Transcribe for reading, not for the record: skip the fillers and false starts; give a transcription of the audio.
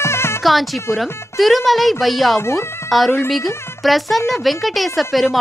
Kanchipuram Thirumalai Vayavur அருள்மிகு பிரசன்ன வெங்கடேச பெருமாள்.